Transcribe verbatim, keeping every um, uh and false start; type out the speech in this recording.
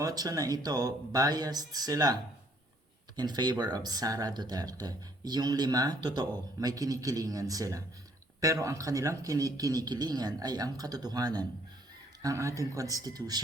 Otso na ito, biased sila in favor of Sara Duterte. Yung lima, totoo, may kinikilingan sila. Pero ang kanilang kinikilingan ay ang katotohanan, ang ating constitution.